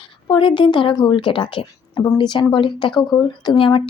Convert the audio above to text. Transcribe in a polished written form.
পরের দিন তারা ঘৌলকে ডাকে এবং লিচান বলে, দেখো ঘৌল, তুমি আমার